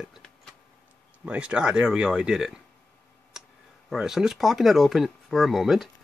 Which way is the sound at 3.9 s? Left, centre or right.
Centre.